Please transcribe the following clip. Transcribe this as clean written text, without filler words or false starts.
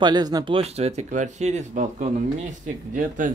Полезная площадь в этой квартире с балконом вместе где-то